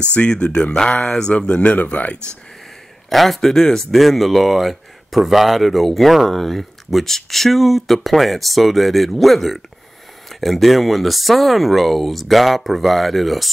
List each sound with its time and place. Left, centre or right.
0.1 s speech: left
1.5 s speech: left
3.1 s speech: centre